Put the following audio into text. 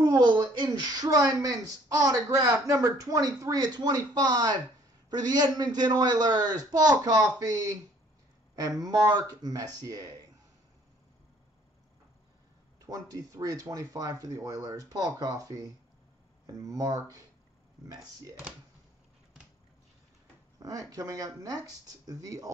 Dual Enshrinements autograph number 23 of 25 for the Edmonton Oilers, Paul Coffey and Mark Messier. 23 of 25 for the Oilers, Paul Coffey and Mark Messier. All right, coming up next, the